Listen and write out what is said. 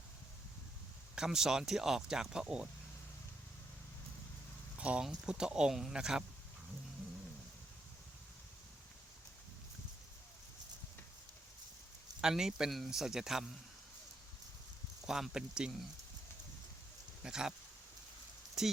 คำสอนที่ออกจากพระโอษฐ์ ของพุทธองค์นะครับ อันนี้เป็นสัจธรรม ความเป็นจริง นะครับ